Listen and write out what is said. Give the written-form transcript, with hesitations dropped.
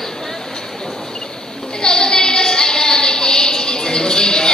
ちょっとお隣同士間を空けて一列に綺麗に。